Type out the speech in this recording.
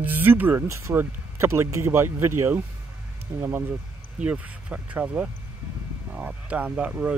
Exuberant for a couple of gigabyte video. And I'm on the Eurotraveller. Oh, damn that road.